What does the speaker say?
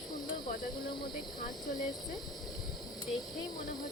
সুন্দর গজাগুলোর মধ্যে খাঁজ চলে এসছে, দেখেই মনে হচ্ছে।